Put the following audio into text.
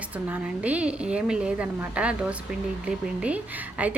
చేస్తున్నానండి. ఏమీ లేదనమాట, దోశ పిండి, ఇడ్లీ పిండి అయితే.